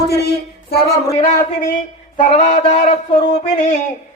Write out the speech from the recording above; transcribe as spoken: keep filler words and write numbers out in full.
సర్వ వినాశిని సర్వాధార స్వరూపిణి.